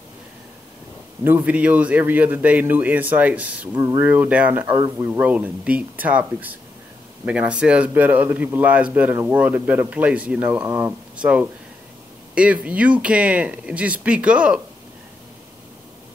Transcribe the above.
New videos every other day, new insights. We're real down to earth. We rolling deep topics, making ourselves better, other people's lives better, and the world a better place, you know. So if you can just speak up,